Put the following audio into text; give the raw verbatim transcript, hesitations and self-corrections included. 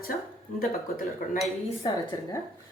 இந்த பக்குவத்தில் இருக்கணும். நைஸாக அரைச்சிருங்க.